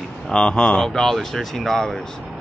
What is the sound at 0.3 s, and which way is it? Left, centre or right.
Speech, centre.